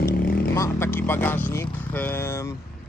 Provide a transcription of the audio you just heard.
Ma taki bagażnik.